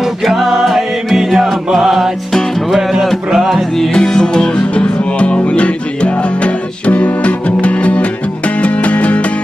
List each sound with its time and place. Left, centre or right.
0.2 s music: centre
3.3 s music: centre
3.9 s music: left
4.6 s music: left
6.9 s music: left